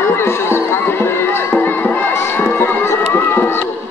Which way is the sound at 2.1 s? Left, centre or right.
Left.